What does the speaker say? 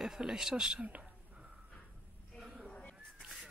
Vielleicht, das stimmt.